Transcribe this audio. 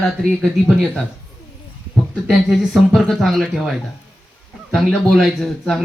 रात्री कधी पण येतात. फक्त त्यांच्याशी संपर्क चांगला ठेवायचा, चांगलं बोलायचं, चांगलं.